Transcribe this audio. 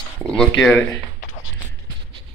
We'll look at it.